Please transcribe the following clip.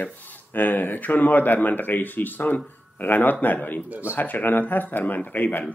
چون ما در منطقه سیستان قنات نداریم و هرچه قنات هست در منطقه.